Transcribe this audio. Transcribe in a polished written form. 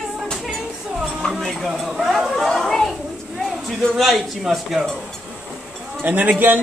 You may go. To the right you must go. And then again.